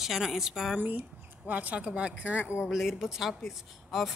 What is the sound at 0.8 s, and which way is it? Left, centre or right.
A woman's voice, right.